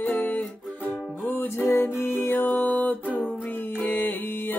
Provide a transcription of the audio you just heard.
বুঝে নিও তুমি এই।